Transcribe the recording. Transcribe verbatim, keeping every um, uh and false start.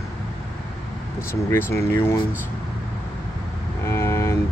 Put some grease on the new ones. And